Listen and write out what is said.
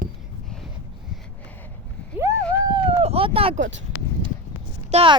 Юху! Отак от. Так.